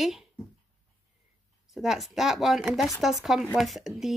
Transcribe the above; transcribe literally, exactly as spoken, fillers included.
So that's that one, and this does come with the